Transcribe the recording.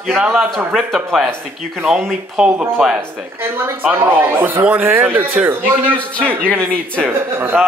You're not allowed to rip the plastic. You can only pull the plastic. And let me tell you, Unroll it. With one hand or two? You can use two. You're going to need two.